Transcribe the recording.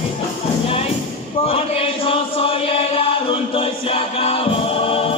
Porque yo soy el adulto y se acabó.